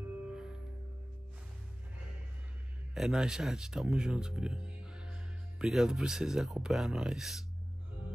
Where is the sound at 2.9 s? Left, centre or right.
Centre.